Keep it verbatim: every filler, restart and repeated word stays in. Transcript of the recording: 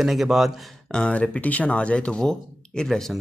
करने के बाद रिपीटिशन आ जाए तो वो इरेशनल।